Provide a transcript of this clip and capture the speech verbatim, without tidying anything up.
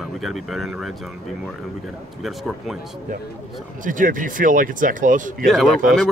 We got to be better in the red zone, be more, and we got we got to score points. Yeah. So. Do you, do you feel like it's that close? You guys are that close? Yeah, we're, I mean,